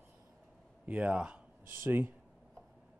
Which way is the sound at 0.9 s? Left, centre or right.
Centre.